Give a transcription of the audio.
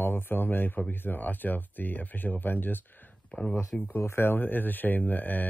Marvel films, mainly probably because they don't actually have the official Avengers. But another super cool film. It is a shame that